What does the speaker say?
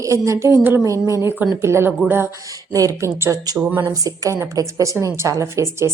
ఏంటంటే ఇందులో main main కొన్ని పిల్లలకు కూడా నేర్పించవచ్చు. మనం సిక్ అయినప్పుడు ఎస్పెషల్లీ నేను చాలా ఫేస్ చేసాను.